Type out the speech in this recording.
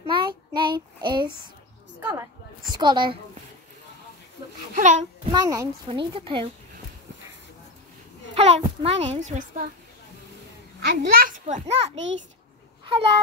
My name is Scholar. Scholar. Hello, my name's Winnie the Pooh. Hello, my name's Whisper. And last but not least, hello.